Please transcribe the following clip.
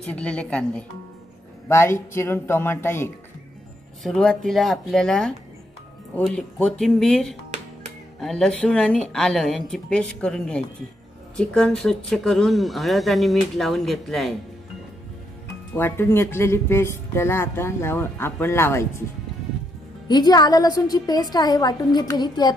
चिरलेले कांदे, बारीक चिरून टोमाटा एक. सुरुवातीला आपल्याला कोथिंबीर, लसूण आणि आलं यांची पेस्ट करून घ्यायची. चिकन स्वच्छ करून हळद आणि मीठ लावून घेतलं आहे. वाटून घेतलेली पेस्ट त्याला आता आपण लावायची. ही जी आलं लसूणची पेस्ट आहे वाटून घेतलेली ती.